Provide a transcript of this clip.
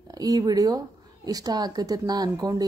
ಈ ವಿಡಿಯೋ ಇಷ್ಟ ಆಕೈತೆ ನಾ ಅನ್ಕೊಂಡು.